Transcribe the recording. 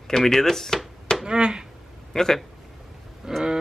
Can we do this? Okay.